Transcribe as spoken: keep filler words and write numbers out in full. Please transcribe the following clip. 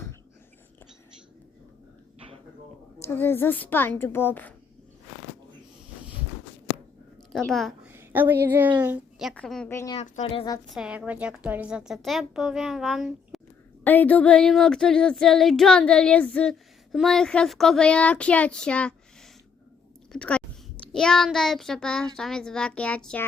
To jest za SpongeBob. Dobra, jak będzie, jak będzie aktualizacja, jak będzie aktualizacja, to ja powiem wam. Ej, dobra, nie ma aktualizacji, ale Jandel jest w marchewkowej rakiecie. Poczekaj. Jandel, przepraszam, jest w rakiecie.